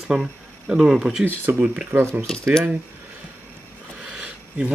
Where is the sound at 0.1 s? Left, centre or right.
Centre.